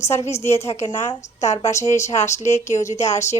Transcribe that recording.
Service দিয়ে থাকে না। তার বাসায় এসে আসলে কেউ যদি আসে।